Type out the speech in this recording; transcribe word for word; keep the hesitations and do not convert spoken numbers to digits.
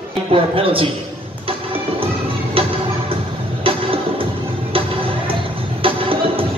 For a penalty.